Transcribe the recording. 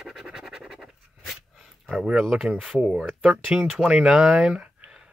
All right, we are looking for 1329.